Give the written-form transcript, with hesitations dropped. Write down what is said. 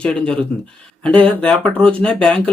చేయడం జరుగుతుంది. అంటే రేపటి రోజునే బ్యాంకులు.